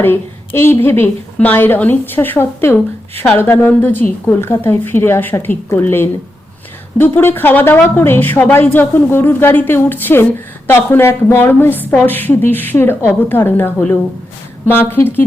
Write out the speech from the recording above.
এই ভেবে মায়ের অনিচ্ছা সত্ত্বেও সারদানন্দজি কলকাতায় ফিরে আসা ঠিক করলেন। দুপুরে খাওয়া দাওয়া করে সবাই যখন গরুর গাড়িতে উঠছেন, তখন এক মর্মস্পর্শী দৃশ্যের অবতারণা হলো। মা খিড়কি।